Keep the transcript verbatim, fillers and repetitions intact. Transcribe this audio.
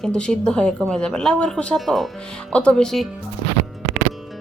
কিন্তু সিদ্ধ হয়ে কমে যাবে। লাউয়ের খোসা তো অত বেশি।